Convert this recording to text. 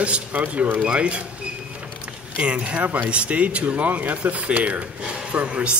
Rest of your life, and Have I Stayed Too Long at the Fair? From her.